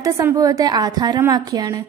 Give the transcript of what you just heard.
സംഭവത്തെ ആധാരമാക്കിയാണ്.